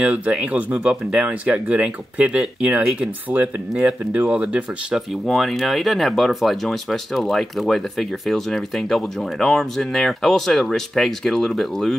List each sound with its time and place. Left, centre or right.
0.0 s speech: centre
5.2 s speech: centre